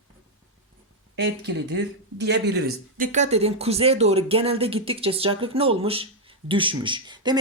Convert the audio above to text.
Etkilidir diyebiliriz. Dikkat edin, kuzeye doğru genelde gittikçe sıcaklık ne olmuş? Düşmüş. Demek